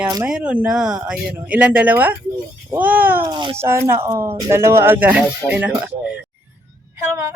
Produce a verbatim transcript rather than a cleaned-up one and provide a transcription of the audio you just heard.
Mayroon na. Ayun oh. Ilan, dalawa? Wow, sana all. Dalawa agad. Hello mga.